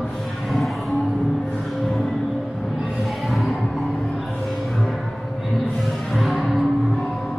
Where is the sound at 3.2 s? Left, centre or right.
Centre.